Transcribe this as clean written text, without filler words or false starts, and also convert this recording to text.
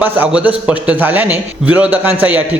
अगोदर स्पष्ट झाल्याने विरोधकांचा या ठिकाणी.